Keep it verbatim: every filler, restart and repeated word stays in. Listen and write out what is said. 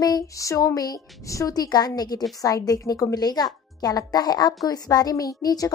में शो में श्रुति का नेगेटिव साइड देखने को मिलेगा। क्या लगता है आपको इस बारे में? नीचे।